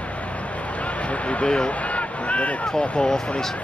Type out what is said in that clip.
Kurtley Beale, a little pop off, and he's